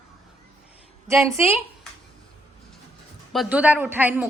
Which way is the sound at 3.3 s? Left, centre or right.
Centre.